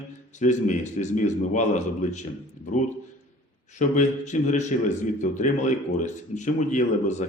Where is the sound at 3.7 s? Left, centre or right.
Left.